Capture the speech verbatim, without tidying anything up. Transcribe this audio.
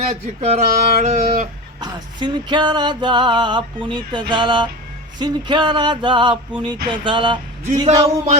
कराळ. सिंदखेड राजा पुनीत झाला, सिंदखेड राजा पुनीत झाला. जिजाऊ.